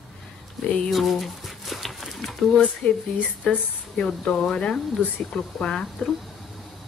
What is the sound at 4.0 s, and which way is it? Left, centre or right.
Speech, centre.